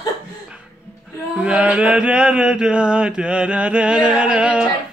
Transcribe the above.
Da, da, da, da, da, da, da, da, da.